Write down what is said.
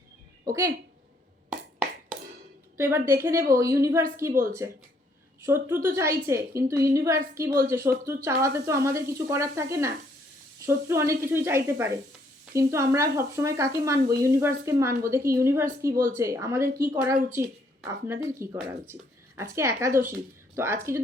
ওকে, তো এবার দেখে নেব ইউনিভার্স কি বলছে। শত্রু তো চাইছে, কিন্তু ইউনিভার্স কি বলছে? শত্রুর চাওয়াতে তো আমাদের কিছু করার থাকে না। শত্রু অনেক কিছুই চাইতে পারে, কিন্তু আমরা সবসময় কাকে মানবো? ইউনিভার্সকে মানবো। দেখি ইউনিভার্স কি বলছে, আমাদের কি করা উচিত, আপনাদের কি করা উচিত। আজকে একাদশী, তো আজকে যদি